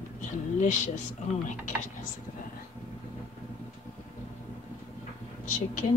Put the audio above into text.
Delicious. Oh my goodness, look at that. Chicken.